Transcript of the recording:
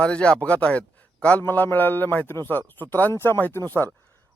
जे अपघात आहेत, काल मला मिळालेल्या माहितीनुसार, सूत्रांच्या माहितीनुसार.